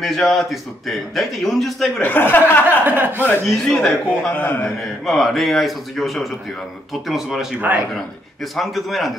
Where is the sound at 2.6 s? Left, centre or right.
Right.